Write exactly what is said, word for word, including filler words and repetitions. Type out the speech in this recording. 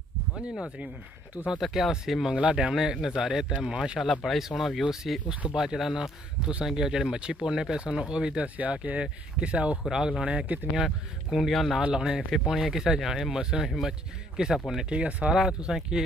हाँ जी नाज़रीन, तुसां तक्केआ सी मंगला डैम ने नज़ारे ते माशाअल्लाह बड़ा ही सोहना व्यू सी। उस तो बाद जेह्ड़ा ना तुसें गी जेह्ड़े मच्छी पोड़ने पे सन ओह् बी दस्सेआ कि किसै ओह् खुराक लाने, कितनियां कुंडियां नाल लाने, फिर पानी किसै जाने, मच्छी किसै पौने, ठीक है। सारा तुसें की।